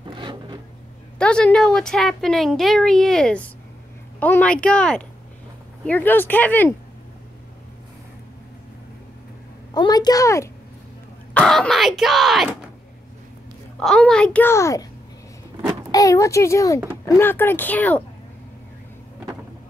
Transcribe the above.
Doesn't know what's happening. There he is. Oh my god. Here goes Kevin. Oh my god. Oh my god. Oh my god. Hey, what you doing? I'm not gonna count.